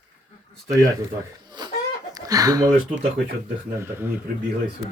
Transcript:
Стоять отак. Думали, що тут хоч віддихнемо, так ні, прибігли сюди.